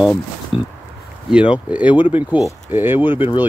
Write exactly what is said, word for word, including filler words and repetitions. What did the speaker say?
Um, you know, it, it would have been cool. It, it would have been really